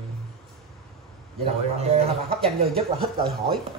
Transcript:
Vậy là pháp danh duy nhất là Thích Lời Hỏi.